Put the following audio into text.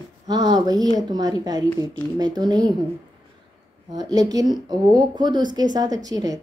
हाँ, वही है तुम्हारी प्यारी बेटी, मैं तो नहीं हूँ। लेकिन वो खुद उसके साथ अच्छी रहती।